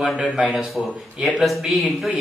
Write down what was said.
200 minus 4. A plus B into